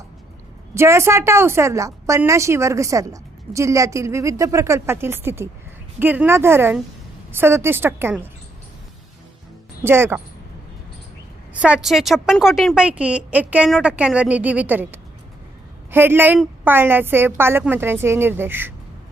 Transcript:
जळसाठा ओसरला, 50शीवर घसरला. जिल्ह्यातील विविध प्रकल्पातील स्थिती. गिरणा धरण 37 टक्क्यांवर. जळगाव. 756 कोटींपैकी 91 टक्क्यांवर निधी वितरित. हेडलाईन पाळण्याचे पालकमंत्र्यांचे निर्देश.